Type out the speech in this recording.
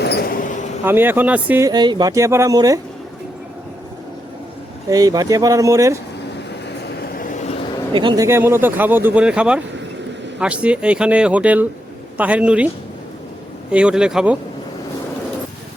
আমি এখন আছি এই ভাটিয়াপাড়া মোড়ে। এই ভাটিয়াপাড়ার মোড়ের এখান থেকে মূলত খাবো দুপুরের খাবার। আসছি এইখানে হোটেল তাহের নুরি, এই হোটেলে খাবো।